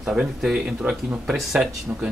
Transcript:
Tá vendo que entrou aqui no preset, no